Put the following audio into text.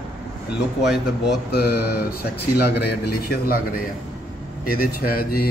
لک وائز تے بہت سیکسی لگ رہے آ، ڈیلیشیس لگ رہے آ۔ ایہدے چ ہے جی۔